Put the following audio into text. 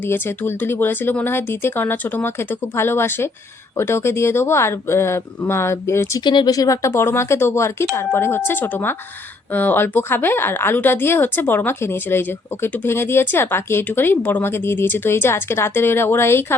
দিয়েছে। তুলতুলি বলেছিল মনে হয় দিতে, কারণ ছোটো মা খেতে খুব ভালোবাসে, ওইটা ওকে দিয়ে দেবো। আর চিকেনের বেশিরভাগটা বড় মাকে দেবো আর কি, তারপরে হচ্ছে ছোটো মা অল্প খাবে। আর আলুটা দিয়ে হচ্ছে বড় মা খেয়ে নিয়েছিল। এই যে ওকে একটু ভেঙে দিয়েছি, আর বাকি এইটুকুনি বড় মাকে দিয়ে দিয়েছি। তো এই যে আজকে রাতের ওরা এই খাবে।